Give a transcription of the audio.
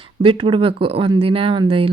ಬಿಟ್ಬಿಡ್ಬೇಕು ಒಂದಿನ ಒಂದು.